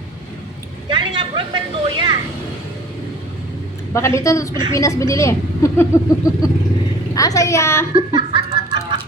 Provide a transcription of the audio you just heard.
Galing abroad, Bangoya. Baka dito sa Pilipinas binili. Ah, saya.